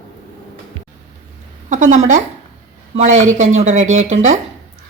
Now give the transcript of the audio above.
അപ്പം നമ്മുടെ മുളയരി കഞ്ഞി ഇവിടെ റെഡി ആയിട്ടുണ്ട്.